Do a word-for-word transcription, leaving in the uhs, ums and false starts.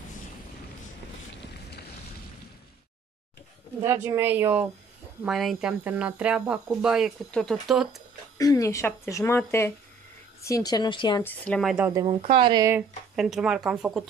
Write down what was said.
Dragii mei, eu mai înainte am terminat treaba cu baie, cu tot, tot, tot. E șapte jumate. Sincer, nu știam ce să le mai dau de mâncare. Pentru Marc am făcut.